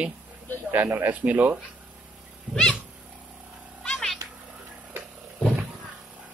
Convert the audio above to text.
Channel Esmilo.